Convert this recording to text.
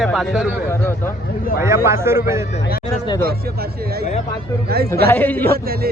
500 रुपये भैया, 500 रुपये देते. नाही तो. भैया, 500 रुपये. गाईज.